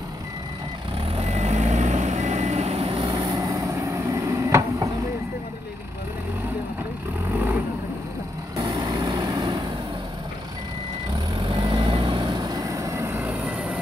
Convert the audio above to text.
सबै यस्तै मात्रै ल्याइदिनु पर्दैन, यो मात्रै।